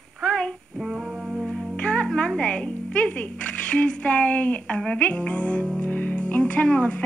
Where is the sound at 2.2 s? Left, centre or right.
Centre.